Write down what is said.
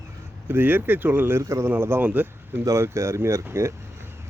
இது இயற்கை சூழல் இருக்கிறதுனால தான் வந்து இந்த அளவுக்கு அருமையாக இருக்குங்க.